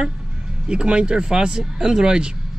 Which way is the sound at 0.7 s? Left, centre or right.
Right.